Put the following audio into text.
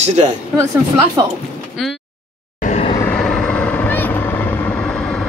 Sit down. I want some falafel.